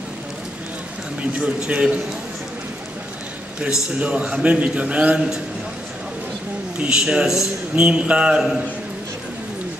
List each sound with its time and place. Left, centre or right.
1.4 s a man's voice: centre
4.0 s a man's voice: centre
6.8 s a man's voice: centre